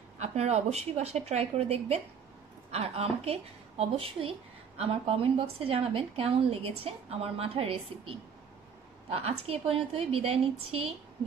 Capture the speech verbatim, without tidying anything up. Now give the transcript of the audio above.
আপনারা অবশ্যই বাসায় ট্রাই করে দেখবেন, আর আমাকে অবশ্যই আমার কমেন্ট বক্সে জানাবেন কেমন লেগেছে আমার মাঠার রেসিপি। তা আজকে এ পর্যন্তই, বিদায় নিচ্ছি।